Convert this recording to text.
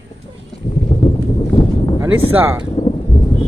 Anissa.